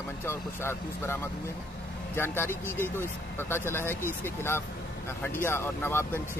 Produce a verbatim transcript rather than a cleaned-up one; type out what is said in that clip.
तमंचा और कुछ कारतूस बरामद हुए हैं। जानकारी की गई तो इस पता चला है कि इसके खिलाफ हंडिया और नवाबगंज।